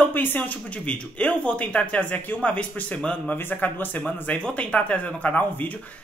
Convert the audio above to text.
Eu pensei em um tipo de vídeo. Eu vou tentar trazer aqui uma vez por semana, uma vez a cada 2 semanas, aí vou tentar trazer no canal um vídeo.